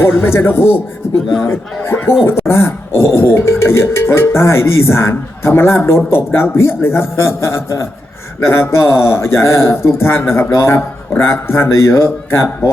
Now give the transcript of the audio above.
คนไม่ใช่นกฮูก เหรอ โอ้ราช โอ้โหไอ้เหี้ยคนใต้ที่อีสาน ธรรมราชโดนตบดังเพี้ยเลยครับ นะครับ ก็อยากให้ทุกท่านนะครับเนาะ ครับ รักท่านเยอะ ครับ เพราะ